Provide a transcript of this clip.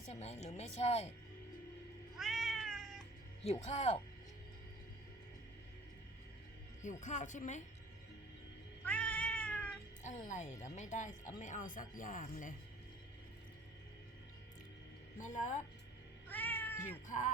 ใช่ไหมหรือไม่ใช่ หิวข้าว หิวข้าวใช่ไหม อะไรล่ะไม่ได้ไม่เอาสักอย่างเลย มาเลิฟ หิวข้าว